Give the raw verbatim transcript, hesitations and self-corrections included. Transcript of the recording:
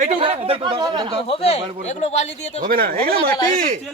হবে, এগুলো বালি দিয়ে তো হবে না, এগুলো মাটি।